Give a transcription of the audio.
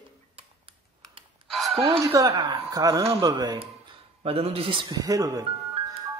Esconde, cara. Ah, caramba, velho. Vai dando desespero, velho.